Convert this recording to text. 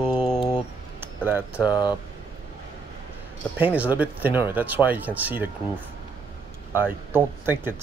That the paint is a little bit thinner, that's why you can see the groove. I don't think it's